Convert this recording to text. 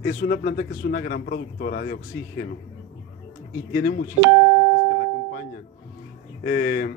Es una planta que es una gran productora de oxígeno y tiene muchísimos mitos que la acompañan.